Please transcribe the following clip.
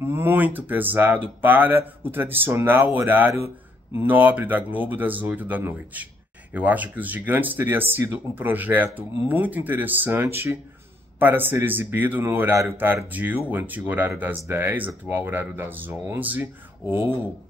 Muito pesado para o tradicional horário nobre da Globo das 8 da noite. Eu acho que Os Gigantes teria sido um projeto muito interessante para ser exibido no horário tardio, o antigo horário das 10, atual horário das 11, ou